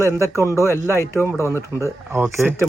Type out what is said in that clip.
എന്തൊക്കെ ഉണ്ടോ എല്ലാ ഐറ്റവും ഇവിടെ വന്നിട്ടുണ്ട്. സെറ്റ്.